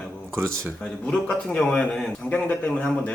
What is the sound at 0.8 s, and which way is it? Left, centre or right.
A man's voice, centre.